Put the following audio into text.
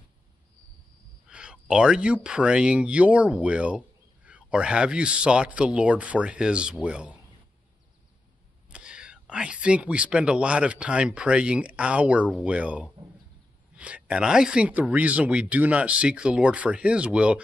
Are you praying your will, or have you sought the Lord for his will? I think we spend a lot of time praying our will. And I think the reason we do not seek the Lord for his will